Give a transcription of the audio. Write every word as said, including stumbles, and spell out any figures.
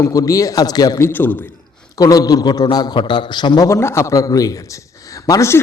নিয়ে আজকে আপনি চলবেন। কোনো দুর্ঘটনা ঘটার সম্ভাবনা আপনার রয়ে গেছে। মানসিক।